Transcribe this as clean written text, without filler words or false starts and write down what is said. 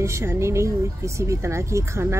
परेशानी नहीं हुई किसी भी तरह की। खाना।